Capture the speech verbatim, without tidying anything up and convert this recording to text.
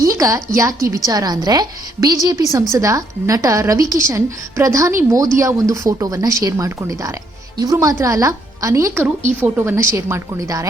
ಈಗ ಯಾಕೆ ವಿಚಾರ ಅಂದ್ರೆ, ಬಿಜೆಪಿ ಸಂಸದ ನಟ ರವಿಕಿಶನ್ ಪ್ರಧಾನಿ ಮೋದಿಯ ಒಂದು ಫೋಟೋವನ್ನ ಶೇರ್ ಮಾಡ್ಕೊಂಡಿದ್ದಾರೆ. ಇವರು ಮಾತ್ರ ಅಲ್ಲ, ಅನೇಕರು ಈ ಫೋಟೋವನ್ನ ಶೇರ್ ಮಾಡ್ಕೊಂಡಿದ್ದಾರೆ.